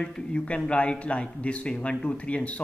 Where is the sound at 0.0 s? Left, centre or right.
Centre.